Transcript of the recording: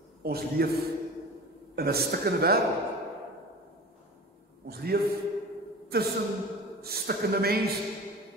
Ons leef in 'n stikkende wêreld. Ons leef tussen stikkende mense.